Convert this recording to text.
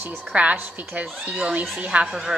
She's crashed because you only see half of her.